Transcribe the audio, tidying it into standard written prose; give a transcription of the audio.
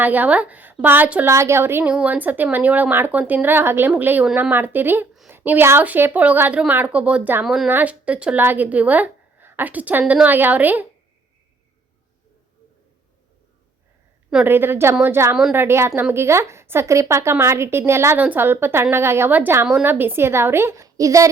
ಆಗ್ಯಾವ, ಭಾಳ ಚಲೋ ಆಗ್ಯಾವ್ರಿ. ನೀವು ಒಂದ್ಸತಿ ಮನೆಯೊಳಗೆ ಮಾಡ್ಕೊಂಡು ತಿಂದ್ರೆ ಹಗಲೆ ಮುಗ್ಲೆ ಇವನ್ನ ಮಾಡ್ತೀರಿ. ನೀವು ಯಾವ ಶೇಪ್ ಒಳಗಾದ್ರೂ ಮಾಡ್ಕೋಬೋದು ಜಾಮೂನ್ನ, ಅಷ್ಟು ಚಲೋ ಆಗಿದ್ವಿ ಇವ, ಅಷ್ಟು ಚಂದನೂ ಆಗ್ಯಾವ್ರಿ. ನೋಡ್ರಿ, ಇದ್ರ ಜಾಮೂನ್ ರೆಡಿ ಆತು ನಮಗೀಗ. ಸಕ್ರೆ ಪಾಕ ಮಾಡಿಟ್ಟಿದ್ನೆಲ್ಲ, ಅದೊಂದು ಸ್ವಲ್ಪ ತಣ್ಣಗಾಗ್ಯಾವ, ಜಾಮೂನ ಬಿಸಿ ಅದಾವ್ರಿ. ಇದ.